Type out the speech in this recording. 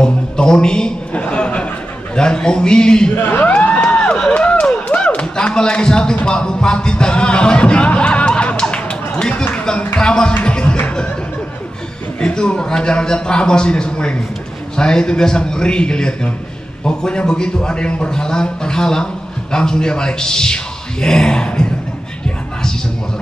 Om Tony dan Om Willy. Ditambah lagi satu Pak Bupati Tanjung Damai. Itu tukang trabas ini. Itu raja-raja trabas ini semua ini. Saya itu biasa ngeri ngeliatnya. Pokoknya begitu ada yang terhalang, langsung dia balik. Yeah, diatasi semua.